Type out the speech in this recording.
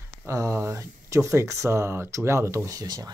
就 fix 主要的东西就行。